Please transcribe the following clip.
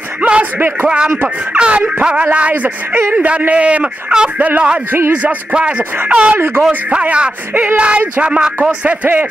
Must be cramped and paralyzed in the name of the Lord Jesus Christ. Holy Ghost fire, Elijah Makosete.